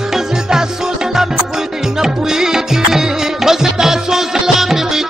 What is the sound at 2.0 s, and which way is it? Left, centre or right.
Music, centre.